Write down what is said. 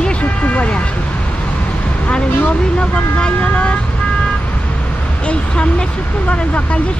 শুক্রবারে আসি। আর নবীনগর যাই হলো এই সামনে শুক্রবারে, কালকে।